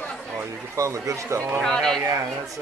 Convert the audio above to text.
Oh, you found the good stuff. Oh, hell yeah. That's.